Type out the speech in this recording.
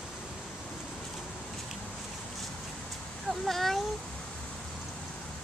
Come on.